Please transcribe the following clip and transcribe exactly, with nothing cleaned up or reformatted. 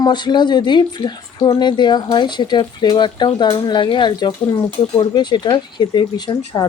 মশলা যদি ফোড়নে দেওয়া হয়, সেটার ফ্লেভারটাও দারুণ লাগে, আর যখন মুখে পড়বে সেটা খেতে ভীষণ স্বাদ।